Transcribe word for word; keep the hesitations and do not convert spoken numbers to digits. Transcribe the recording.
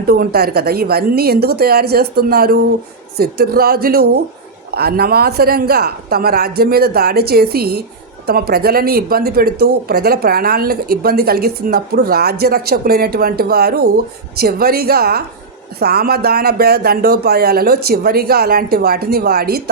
అంటూ ఉంటారు కదా. ఇవన్నీ ఎందుకు తయారు చేస్తున్నారు? శత్రురాజులు అనవసరంగా తమ రాజ్యం మీద దాడి చేసి తమ ప్రజలని ఇబ్బంది పెడుతూ ప్రజల ప్రాణాలను ఇబ్బంది కలిగిస్తున్నప్పుడు రాజ్య రక్షకులైనటువంటి వారు చివరిగా సామదాన భేద దండోపాయాలలో చివరిగా అలాంటి వాటిని వాడి.